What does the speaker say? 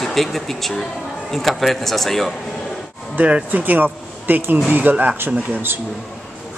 You take the picture, yung copyright nasa sayo. They're thinking of taking legal action against you.